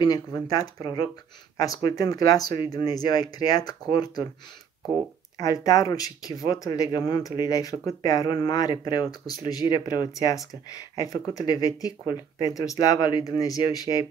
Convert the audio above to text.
Binecuvântat proroc, ascultând glasul lui Dumnezeu, ai creat cortul cu altarul și chivotul legământului, l-ai făcut pe Aron mare preot cu slujire preoțească, ai făcut leviticul pentru slava lui Dumnezeu și ai